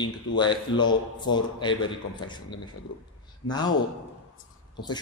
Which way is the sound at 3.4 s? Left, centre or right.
Left.